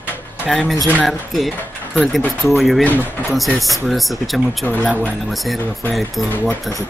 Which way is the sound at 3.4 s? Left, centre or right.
Centre.